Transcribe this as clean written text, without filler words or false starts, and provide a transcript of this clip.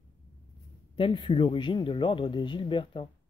Telle fut l'origine de l'ordre des Gilbertins.